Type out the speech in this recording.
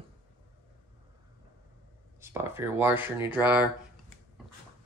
Spot for your washer and your dryer.